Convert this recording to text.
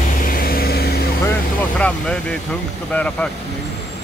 Det är skönt att vara framme, det är tungt att bära packning.